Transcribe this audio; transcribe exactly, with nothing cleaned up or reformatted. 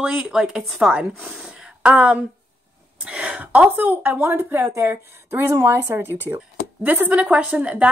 Like, it's fun. Um, also, I wanted to put out there the reason why I started YouTube. This has been a question that